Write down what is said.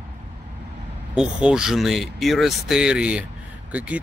Ухоженные и рестерии, какие-то.